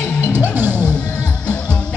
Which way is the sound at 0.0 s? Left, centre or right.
Left.